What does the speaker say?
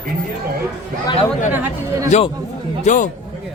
જો જો.